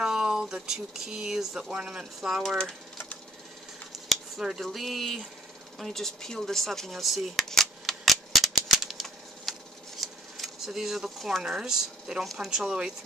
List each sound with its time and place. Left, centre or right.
0.0 s speech: centre
1.7 s speech: centre
3.9 s speech: centre
7.4 s typewriter: centre
10.7 s speech: centre